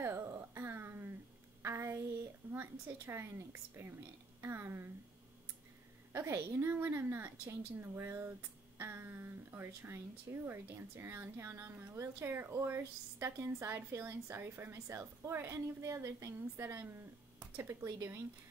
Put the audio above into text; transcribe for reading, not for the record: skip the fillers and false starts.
So, I want to try an experiment. Okay, you know when I'm not changing the world, or trying to, or dancing around town on my wheelchair, or stuck inside feeling sorry for myself, or any of the other things that I'm typically doing.